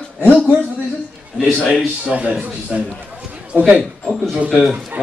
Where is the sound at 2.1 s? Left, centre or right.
Right.